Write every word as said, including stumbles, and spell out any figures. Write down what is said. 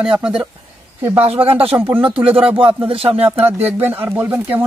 আপনাদের সেই বাঁশবাগানটা সম্পূর্ণ তুলে ধরাবো আপনাদের সামনে, আপনারা দেখবেন আর বলবেন কেমন।